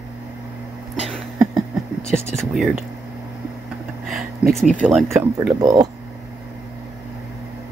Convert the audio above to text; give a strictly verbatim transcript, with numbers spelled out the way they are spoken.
Just as weird. Makes me feel uncomfortable.